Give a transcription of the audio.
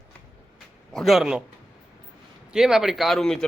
વગરનો. કેમ આપણી કારું મિત્રો?